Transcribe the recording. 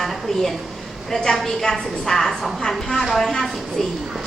นักเรียน ประจำปีการศึกษา 2554